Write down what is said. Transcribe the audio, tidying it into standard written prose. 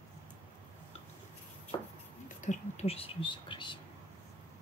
И вторую тоже сразу закрасим.